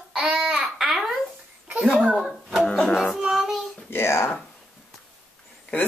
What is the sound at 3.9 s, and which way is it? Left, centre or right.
Speech, left.